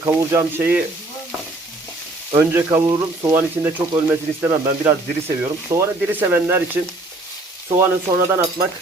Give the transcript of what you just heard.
Kavuracağım şeyi önce kavururum. Soğan içinde çok ölmesini istemem. Ben biraz diri seviyorum. Soğanı diri sevenler için soğanı sonradan atmak.